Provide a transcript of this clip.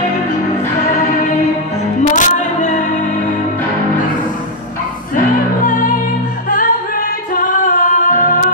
You say my name the same way every time.